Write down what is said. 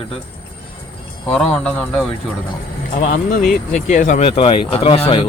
കുറവുണ്ടെന്നുണ്ടെങ്കിൽ ഒഴിച്ചു കൊടുക്കണം. അപ്പൊ അന്ന് നീ ചെക്ക് ചെയ്ത സമയം എത്രയായി? എത്ര വർഷമായി?